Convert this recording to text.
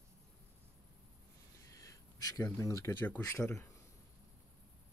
Hoş geldiniz gece kuşları.